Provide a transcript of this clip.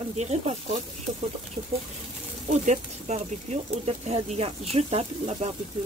عندي غير باركود، شوفوا شوفوا، ودرت باربيكيو ودرت هذه jetable la barbecue.